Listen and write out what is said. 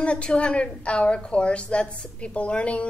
The 200-hour course, that's people learning